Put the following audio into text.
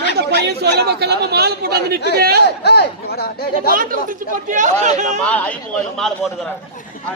அந்த பையன் சொல்ல கிளம்ப மாலை போட்டு வந்து நிக்குது. மாட்டை விட்டுச்சு பாத்தியா? நான் ஐயப்பன் கோயிலுக்கு மாலை போட்டுக்கிறேன்.